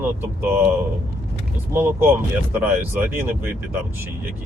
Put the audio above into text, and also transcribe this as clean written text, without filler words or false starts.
Тобто з молоком я стараюсь взагалі не пити там чи якісь.